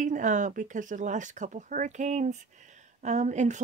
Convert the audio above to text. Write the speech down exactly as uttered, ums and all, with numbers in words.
Uh, because of the last couple hurricanes, um, and